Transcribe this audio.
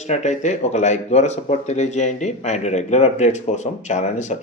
నచ్చినట్టయితే ఒక లైక్ ద్వారా సపోర్ట్ తెలియజేయండి. And regular updates కోసం ఛానల్ని సబ్స్క్రైబ్.